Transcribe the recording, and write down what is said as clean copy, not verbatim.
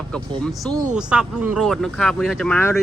กับผมสู้ซับลุงโรดนะครับวันนี้เราจะมา